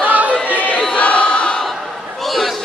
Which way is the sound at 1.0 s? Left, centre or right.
Left.